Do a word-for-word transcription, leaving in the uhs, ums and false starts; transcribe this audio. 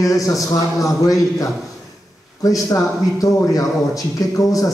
Ça sera la Vuelta. Questa vittoria oggi, che cosa